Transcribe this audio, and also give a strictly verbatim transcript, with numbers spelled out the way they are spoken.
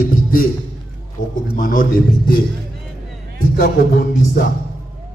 Député, okobima no député. Tika kobondisa.